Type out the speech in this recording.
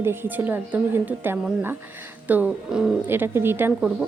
দেখিয়েছিল একদমই কিন্তু তেমন না। তো এটাকে রিটার্ন করব।